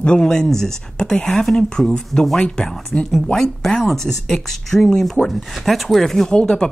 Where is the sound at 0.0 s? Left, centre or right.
Centre.